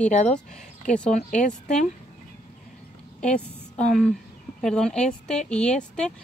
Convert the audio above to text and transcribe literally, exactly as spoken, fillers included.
Tirados, que son este, es, um, perdón, este y este.